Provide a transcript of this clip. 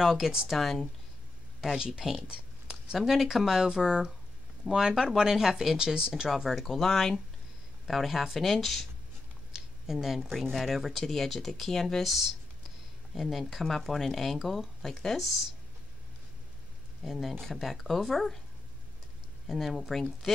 All gets done as you paint. So I'm going to come over about 1.5 inches and draw a vertical line, about a half an inch, and then bring that over to the edge of the canvas, and then come up on an angle like this, and then come back over, and then we'll bring